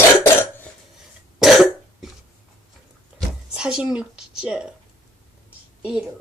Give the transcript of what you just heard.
46절. 1.